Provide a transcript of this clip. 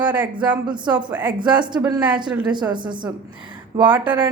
Are examples of exhaustible natural resources. Water.